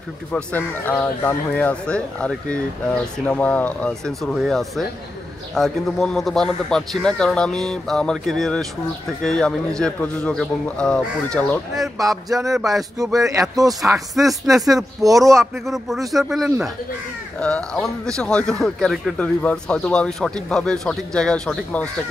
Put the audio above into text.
50% ডান হয়ে আছে, আরেকটি সিনেমা সেন্সর হয়ে আছে, কিন্তু মন মতো বানাতে পারছি না, কারণ আমি আমার কেরিয়ারের শুরু থেকেই আমি নিজে প্রযোজক এবং পরিচালক। বাপজানের বায়োস্কোপের এত সাকসেসনেসের পরও আপনি কোনো প্রডিউসার পেলেন না? আমাদের দেশে হয়তো ক্যারেক্টারটা রিভার্স, হয়তো বা আমি সঠিকভাবে সঠিক জায়গায় সঠিক মানুষটাকে।